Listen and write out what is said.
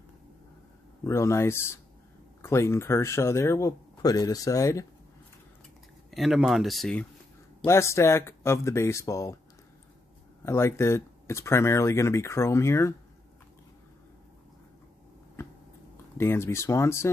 Real nice Clayton Kershaw there. We'll put it aside. And a Mondesi. Last stack of the baseball. I like that it's primarily going to be chrome here. Dansby Swanson.